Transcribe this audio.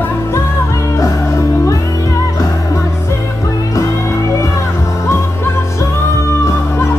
Кварталы, жилые массивы. Я ухожу.